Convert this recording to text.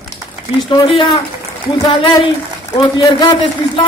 Ιστορία που θα λέει ότι οι εργάτες της